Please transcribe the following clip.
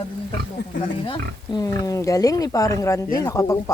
Galing ni paring Randy, nakapagpa.